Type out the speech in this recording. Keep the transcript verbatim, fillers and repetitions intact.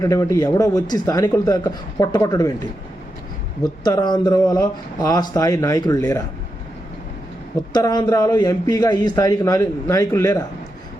ఏంటి? ఎవడో వచ్చి స్థానికులతో పొట్టకొట్టడం ఏంటి? ఉత్తరాంధ్రలో ఆ స్థాయి నాయకులు లేరా? ఉత్తరాంధ్రలో ఎంపీగా ఈ స్థాయికి నాయకులు లేరా?